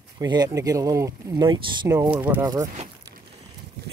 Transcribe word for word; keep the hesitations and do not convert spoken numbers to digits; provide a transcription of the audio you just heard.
If we happen to get a little night snow or whatever.